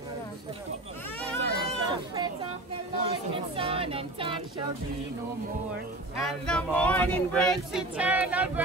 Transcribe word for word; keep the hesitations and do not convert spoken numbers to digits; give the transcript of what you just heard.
Trumpet of the Lord keeps on, and time shall be no more. And the morning breaks eternal.